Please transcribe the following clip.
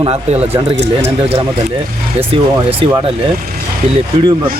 ಆಗ್ತಾಯಿಲ್ಲ ಜನರಿಗೆ. ಇಲ್ಲಿ ನಂದೇಳಿ ಗ್ರಾಮದಲ್ಲಿ SC ವಾರ್ಡಲ್ಲಿ ಇಲ್ಲಿ PDO.